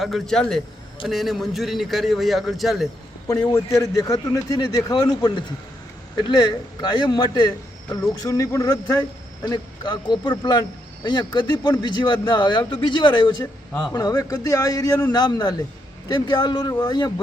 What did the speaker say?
આગળ ચાલે અને એને મંજૂરીની કાર્યવાહી આગળ ચાલે, પણ એવું અત્યારે દેખાતું નથી ને દેખાવાનું પણ નથી. એટલે કાયમ માટે આ લોકસોની પણ રદ થાય અને આ કોપર પ્લાન્ટ અહીંયા કદી પણ બીજી વાર ના આવે. આમ તો બીજી વાર આવ્યો છે, પણ હવે કદી આ એરિયાનું નામ ના લે, કેમ કે આ અહીંયા.